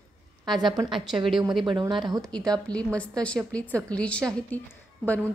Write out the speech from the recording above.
आज आपण आजच्या व्हिडिओमध्ये बनवणार आहोत. इथं आपली मस्त अशी आपली चकली जी आहे ती बनवून.